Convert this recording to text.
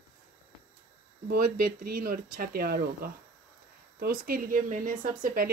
बहुत बेहतरीन और अच्छा तैयार होगा। तो उसके लिए मैंने सबसे पहले।